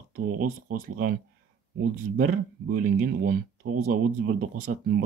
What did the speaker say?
9 қосылған 31 бөлінген 10. 9-ға 31-ді қосатын.